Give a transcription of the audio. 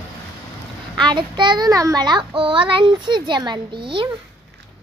അടുത്തത് നമ്മളെ ഓറഞ്ച് ജമന്തി.